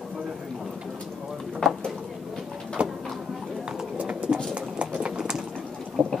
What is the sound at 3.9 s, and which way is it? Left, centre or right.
Bird, right.